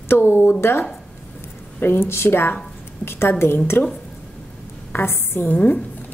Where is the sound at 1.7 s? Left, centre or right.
Left.